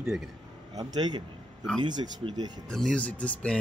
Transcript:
Digging it. I'm digging it. The music's ridiculous. The music, this band.